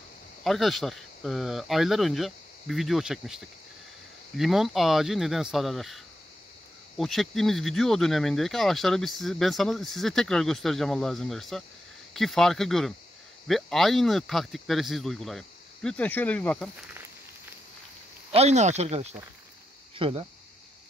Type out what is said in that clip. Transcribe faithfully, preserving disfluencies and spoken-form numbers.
Arkadaşlar, e, aylar önce bir video çekmiştik. Limon ağacı neden sararır? O çektiğimiz video dönemindeki ağaçları biz size, ben sana size tekrar göstereceğim Allah izin verirse. Ki farkı görün. Ve aynı taktikleri siz de uygulayın. Lütfen şöyle bir bakın. Aynı ağaç arkadaşlar. Şöyle.